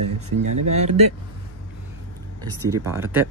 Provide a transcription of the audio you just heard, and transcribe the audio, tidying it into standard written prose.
Segnale verde e si riparte.